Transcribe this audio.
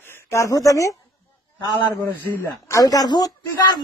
কার ফুত আমি? শালার করে শিলা। আমি কার ফুত? তুই কার?